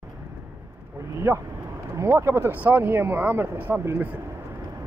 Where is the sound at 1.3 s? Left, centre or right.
Right.